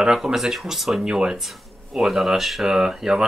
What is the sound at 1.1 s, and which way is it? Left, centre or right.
Speech, right.